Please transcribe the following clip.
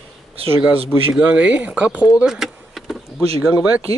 Você jogar as bugigangas aí, cup holder. O bugiganga vai aqui.